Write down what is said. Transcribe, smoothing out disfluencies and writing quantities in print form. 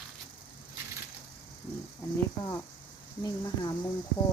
อันนี้ก็ มิ่งมหามงค